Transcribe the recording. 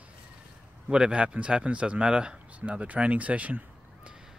Whatever happens, happens, doesn't matter. It's another training session.